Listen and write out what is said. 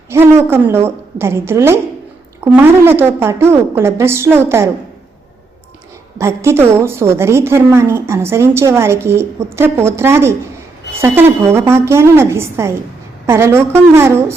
ఇహలోకంలో దరిద్రులై కుమారులతో పాటు కులభ్రష్టులవుతారు. భక్తితో సోదరీ ధర్మాన్ని అనుసరించే వారికి పుత్రపౌత్రాది సకల భోగభాగ్యాలు లభిస్తాయి. పరలోకం వారు